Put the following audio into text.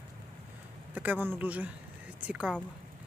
Таке воно дуже цікаве.